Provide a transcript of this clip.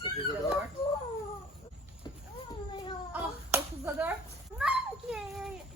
8'de 4. Ah, 9'da 4.